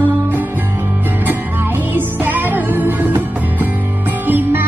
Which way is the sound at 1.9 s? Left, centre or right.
Right.